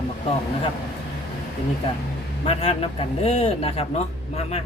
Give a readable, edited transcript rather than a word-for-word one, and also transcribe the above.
บักตองนะครับ ทีนี้ก็มาทานน้ำกันเด้อนะครับเนาะมามา